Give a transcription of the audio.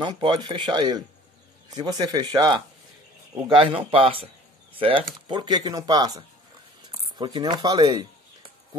Não pode fechar ele. Se você fechar, o gás não passa, certo? Por que que não passa? Porque nem eu falei.